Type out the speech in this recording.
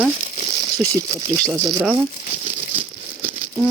Сусідка прийшла, забрала.